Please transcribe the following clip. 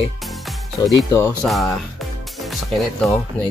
So dito sa sasakyan ito na.